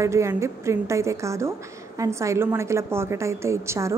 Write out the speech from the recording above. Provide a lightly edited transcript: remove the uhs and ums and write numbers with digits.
అండి, ప్రింట్ అయితే కాదు. అండ్ సైడ్లో మనకి ఇలా పాకెట్ అయితే ఇచ్చారు.